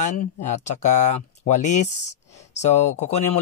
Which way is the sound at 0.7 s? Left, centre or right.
Centre.